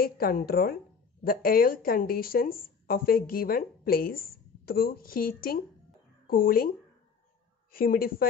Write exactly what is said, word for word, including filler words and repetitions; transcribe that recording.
Control the air conditions of a given place through heating, cooling, humidifying.